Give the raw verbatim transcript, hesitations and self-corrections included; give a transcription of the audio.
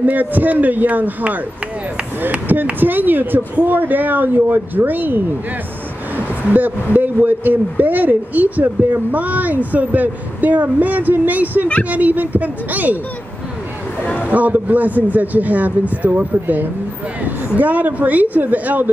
Their tender young hearts. Continue to pour down your dreams that they would embed in each of their minds so that their imagination can't even contain all the blessings that you have in store for them. God, and for each of the elders,